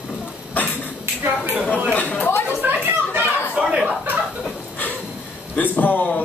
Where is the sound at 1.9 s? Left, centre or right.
Left.